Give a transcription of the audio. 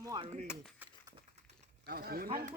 90.